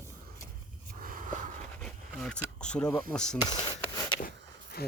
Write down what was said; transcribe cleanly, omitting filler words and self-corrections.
Artık kusura bakmazsınız.